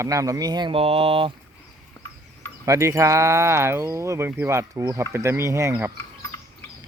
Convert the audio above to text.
บน้ำแล้วมีแห้งบอ สวัสดีค่ะโอ้ยเบิ่งพี่วัดถูครับเป็นแต่มีแห้งครับ